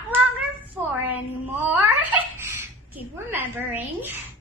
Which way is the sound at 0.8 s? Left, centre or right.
Centre.